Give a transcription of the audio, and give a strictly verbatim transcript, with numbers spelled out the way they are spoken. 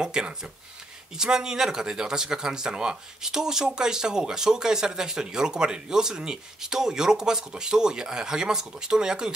オーケー なんですよ。いちまん人になる過程で私が感じたのは、人を紹介した方が紹介された人に喜ばれる。要するに、人を喜ばすこと、人を励ますこと、人の役に